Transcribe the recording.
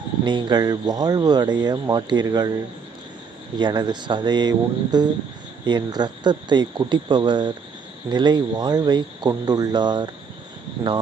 நீங்கள் வாழ்வு அடைய மாட்டீர்கள். எனது சதையை உண்டு என் இரத்தத்தைக் குடிப்பவர் நிலை வாழ்வைக் கொண்டுள்ளார்.